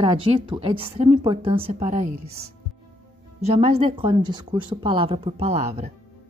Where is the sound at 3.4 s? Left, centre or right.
Right.